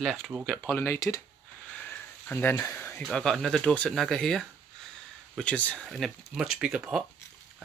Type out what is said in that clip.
Left will get pollinated. And then I've got another Dorset Naga here, which is in a much bigger pot.